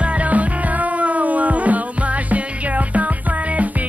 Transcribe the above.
I don't know. Martian girl from planet.